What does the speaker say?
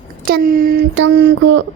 짠, 짱구.